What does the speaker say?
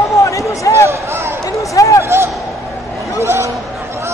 Come on, into his hip! Into his hip!